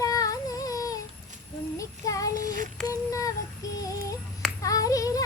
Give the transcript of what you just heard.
ഉണ്ണിക്കാളി പെണ്ണവക്ക്.